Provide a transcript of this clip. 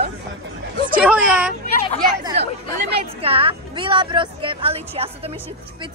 Z čeho je? Je z limecka, bílá broskev a liči a jsou tam ještě.